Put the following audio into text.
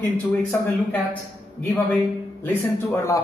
Into, एक साथ है look at, give away, listen to और laugh.